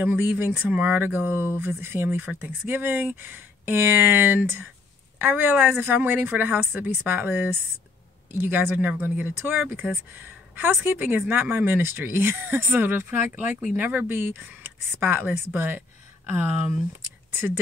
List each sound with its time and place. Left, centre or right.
0.0 s speech: right
0.6 s speech: right
1.0 s speech: right
17.3 s speech: right